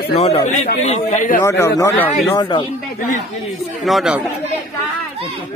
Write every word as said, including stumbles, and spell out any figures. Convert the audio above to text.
No doubt, no doubt, no doubt, no doubt, no doubt.